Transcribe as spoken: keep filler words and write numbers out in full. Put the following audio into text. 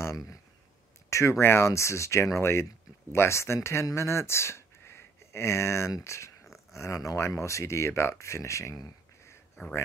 Um, two rounds is generally less than ten minutes, and I don't know, I'm O C D about finishing a round.